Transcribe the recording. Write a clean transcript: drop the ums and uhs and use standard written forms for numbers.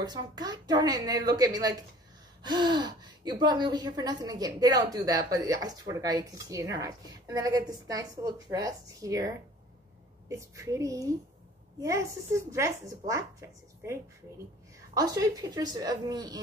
So I'm, God darn it, and they look at me like, you brought me over here for nothing again. They don't do that, but I swear to God, you can see it in her eyes. And then I got this nice little dress here. It's pretty. Yes, this is a dress. It's a black dress. It's very pretty. I'll show you pictures of me.